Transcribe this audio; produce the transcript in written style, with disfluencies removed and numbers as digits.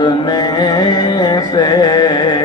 में से।